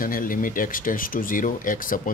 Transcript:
है limit x tends to 0 x upon.